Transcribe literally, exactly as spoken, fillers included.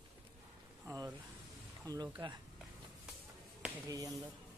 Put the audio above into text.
और हम लोग का देखिए अंदर।